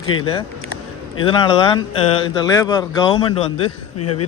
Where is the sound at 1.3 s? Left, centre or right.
Centre.